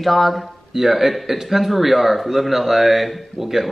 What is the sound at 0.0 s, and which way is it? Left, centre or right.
Speech, centre.